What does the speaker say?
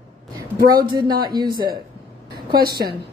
Bro did not use it. Question.